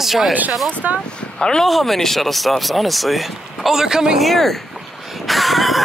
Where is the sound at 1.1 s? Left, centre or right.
Centre.